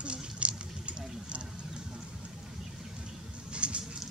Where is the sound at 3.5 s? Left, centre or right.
Right.